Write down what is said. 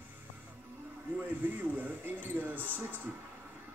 UAB win 80-60.